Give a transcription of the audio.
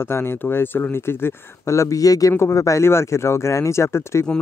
पता नहीं। तो गाइस चलो नीचे, मतलब ये गेम को मैं पहली बार खेल रहा हूँ, ग्रैनी चैप्टर 3 को।